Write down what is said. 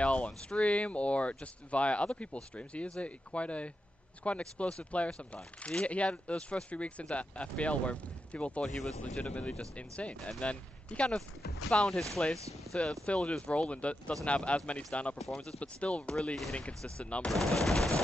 On stream or just via other people's streams, he is he's quite an explosive player sometimes. He had those first few weeks into FPL where people thought he was legitimately just insane, and then he kind of found his place, filled his role, and doesn't have as many standout performances, but still really hitting consistent numbers. But